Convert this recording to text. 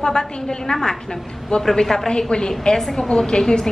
Batendo ali na máquina. Vou aproveitar pra recolher essa que eu coloquei, que eu